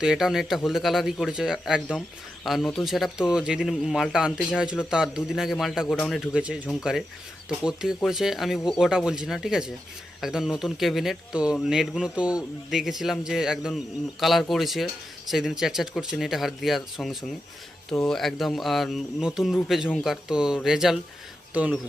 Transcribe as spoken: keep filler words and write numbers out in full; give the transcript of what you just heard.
তো এটাও নেটটা হলদে কালারই করেছে একদম। আর নতুন সেট, তো যেদিন মালটা আনতে যাওয়া হয়েছিল তার দুদিন আগে মালটা গোডাউনে ঢুকেছে ঝঙ্কারে। তো কোত্থেকে করেছে আমি ওটা বলছি না, ঠিক আছে। একদম নতুন ক্যাবিনেট। তো নেটগুলো তো দেখেছিলাম যে একদম কালার করেছে সেদিন, চ্যাট চ্যাট করছে নেটে হাত দেওয়ার সঙ্গে সঙ্গে। তো একদম আর নতুন রূপে ঝঙ্কার। তো রেজাল্ট তো।